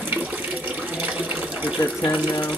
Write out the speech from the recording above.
It's at 10 now.